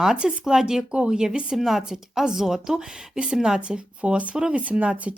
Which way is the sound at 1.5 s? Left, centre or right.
Centre.